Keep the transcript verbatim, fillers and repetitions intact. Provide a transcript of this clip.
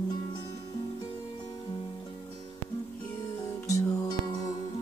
You told.